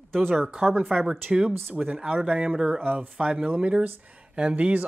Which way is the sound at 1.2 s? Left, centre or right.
Right.